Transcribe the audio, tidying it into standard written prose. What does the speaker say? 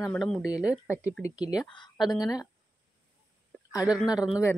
നമ്മുടെ മുടിയിൽ പറ്റി പിടിക്കില്ല, അതിങ്ങനെ അടർന്നടർന്ന് വരുന്ന.